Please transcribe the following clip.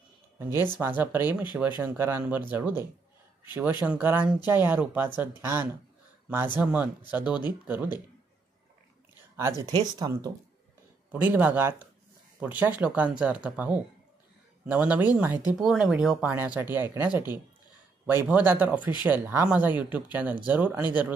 म्हणजेच माझं प्रेम शिवशंकरांवर जडू दे. शिवशंकरांच्या या रूपाचं ध्यान माझं मन सदोदित करू दे. आज इथेच थांबतो. पुढील भागात पुढच्या श्लोकांचा अर्थ पाहू. नवनवीन माहितीपूर्ण व्हिडिओ पाहण्यासाठी, ऐकण्यासाठी वैभव दातार ऑफिशियल हा माझा यूट्यूब चॅनल जरूर आणि जरूर.